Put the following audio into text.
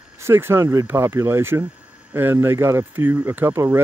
600 population, and they got a couple of